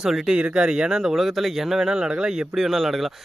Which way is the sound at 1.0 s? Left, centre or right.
Centre.